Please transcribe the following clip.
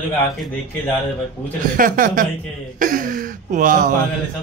लोग आके देख के जा रहे हैं भाई, पूछ रहे थे कौन सा बाइक है ये, क्या है? सब वाह। पागल है सब।